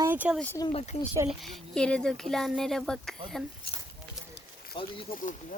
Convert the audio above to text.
Çalışırım, bakın şöyle yere dökülenlere bakın. Hadi iyi toplasın ya.